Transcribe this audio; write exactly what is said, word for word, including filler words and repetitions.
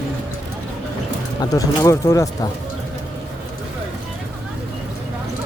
Adarsh Nagar Chowrasta.